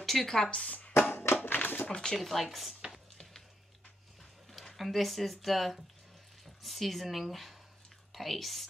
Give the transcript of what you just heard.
2 cups of chili flakes. And this is the seasoning paste.